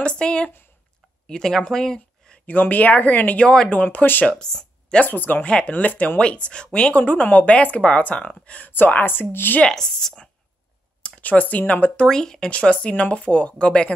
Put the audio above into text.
Understand? You think I'm playing? You're going to be out here in the yard doing push-ups. That's what's going to happen, lifting weights. We ain't going to do no more basketball time. So I suggest trustee number 3 and trustee number 4 go back and